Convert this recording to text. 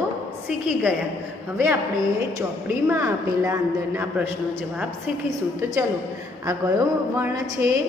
શીખી ગયા. હવે આપણે ચોપડીમાં આપેલા અંદરના પ્રશ્નો જવાબ શીખીશું. તો ચલો, આ કયો વર્ણ છે?